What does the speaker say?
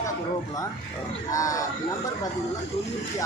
கருவேப்பிலாம். Number பார்த்தீங்கன்னா 96.